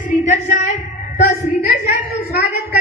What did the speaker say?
શ્રીધર સાહેબ. તો શ્રીધર સાહેબનું સ્વાગત.